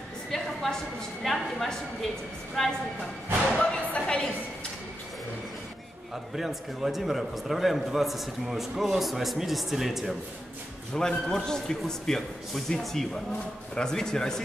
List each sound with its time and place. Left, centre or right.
0.3 s a sound: centre
1.2 s a man's voice: centre
3.5 s music: centre
6.3 s a man's voice: centre
11.0 s a man's voice: centre